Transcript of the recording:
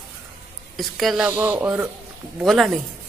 इसके अलावा और बोला नहीं।